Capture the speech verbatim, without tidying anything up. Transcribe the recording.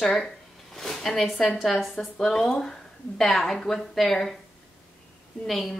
Shirt, and they sent us this little bag with their name.